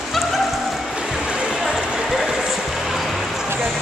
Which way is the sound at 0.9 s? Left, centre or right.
Centre.